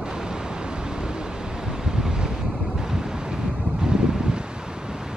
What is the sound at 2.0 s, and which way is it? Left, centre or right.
Wind noise, centre.